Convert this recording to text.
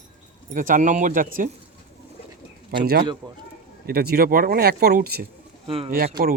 এটা 4 নম্বর যাচ্ছে পাঞ্জা। এটা 0 পর, মানে এক পর উঠছে। এই এক পর।